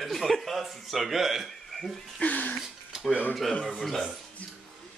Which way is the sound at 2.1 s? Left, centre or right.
Left.